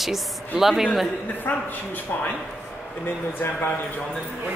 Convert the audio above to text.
She's loving the... In the front she was fine, and then the Zamboni was on, and when